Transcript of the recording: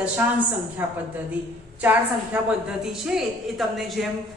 દશાંશ સંખ્યા પદ્ધતિ. ચાર સંખ્યા પદ્ધતિ છે એ તમને જેમ.